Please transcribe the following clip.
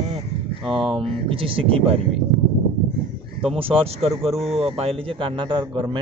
ମୁଁ କିଛି ଶିଖିପାରିବି। ତ ମୁଁ ସର୍ଚ୍ଚ କରୁ କରୁ ପାଇଲି ଯେ କାନାଡ଼ା ଗଭର୍ଣ୍ଣମେଣ୍ଟ।